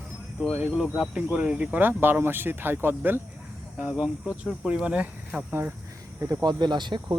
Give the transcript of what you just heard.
তো এগুলো গ্রাফটিং করে রেডি করা 12 মাসি থাই কদবেল, এবং প্রচুর পরিমাণে আপনার এতে কদবেল আসে। খুব।